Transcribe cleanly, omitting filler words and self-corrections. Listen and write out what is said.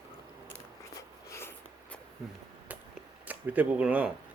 밑에 부분은.